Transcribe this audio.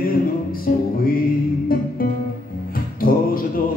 Увы, тоже.